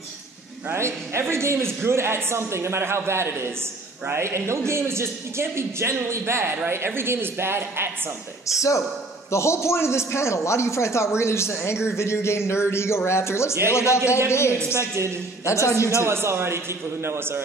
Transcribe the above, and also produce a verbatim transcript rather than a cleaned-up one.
Right? Every game is good at something, no matter how bad it is. Right? And no game is just, you can't be generally bad, right? Every game is bad at something. So, the whole point of this panel, a lot of you probably thought we're gonna do just an angry video game nerd, Egoraptor. Let's yell about yeah, you're not gonna bad get what you games. expected. Unless you That's on YouTube. know us already, people who know us already.